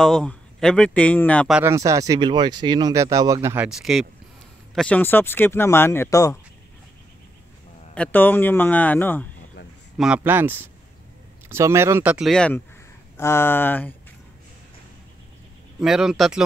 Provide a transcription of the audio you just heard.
Everything na parang sa civil works, yun yung tinatawag na hardscape. Tapos yung softscape naman, ito. Itong yung mga ano, mga plants. So meron tatlo yan. Meron tatlo.